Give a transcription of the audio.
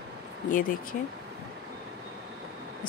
ये देखिए।